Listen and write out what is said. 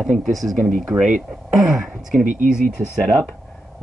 I think this is going to be great. It's going to be easy to set up.